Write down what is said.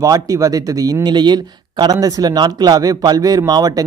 வாட்டி வதைத்தது. இந்நிலையில் கடந்த சில நாட்களாகவே பல்வேறு மாவட்டங்கள்.